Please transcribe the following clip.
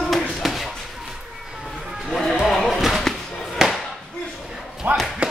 Макс.